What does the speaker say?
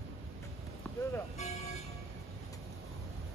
0-0。